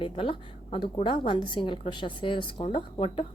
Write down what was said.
ಮಾಡಿದ್ವಲ್ಲ, ಅದು ಕೂಡ ಒಂದು ಸಿಂಗಲ್ ಕ್ರೋಶ ಸೇರಿಸ್ಕೊಂಡು ಒಟ್ಟು.